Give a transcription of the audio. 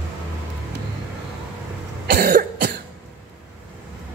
(no speech)